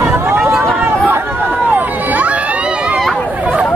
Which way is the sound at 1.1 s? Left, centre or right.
Right.